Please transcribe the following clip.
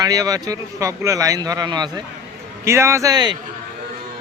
আড়িয়া বাছুর সবগুলো লাইন ধরানো আছে। কি দাম আছে?